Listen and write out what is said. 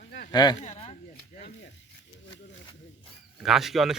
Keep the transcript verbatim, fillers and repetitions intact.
হ্যাঁ, ঘাস কি অনেক।